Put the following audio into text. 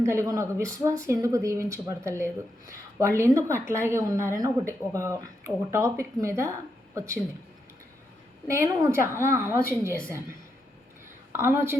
కలిగి ఉన్న ఒక విశ్వాసి ఎందుకు దీవించబడతలేదు, వాళ్ళు ఎందుకు అట్లాగే ఉన్నారని ఒక టాపిక్ మీద వచ్చింది. నేను చాలా ఆలోచన చేశాను. ఆలోచన.